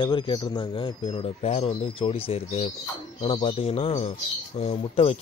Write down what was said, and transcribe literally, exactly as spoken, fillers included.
நிறைய பேர் கேட்டிருந்தாங்க, இப்போ என்னோடய பேர் வந்து ஜோடி சேருது, ஆனால் பார்த்தீங்கன்னா முட்டை வைக்க.